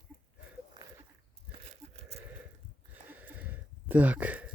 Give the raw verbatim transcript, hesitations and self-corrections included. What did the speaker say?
Так.